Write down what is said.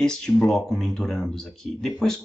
Este bloco Mentorandos aqui. Depois,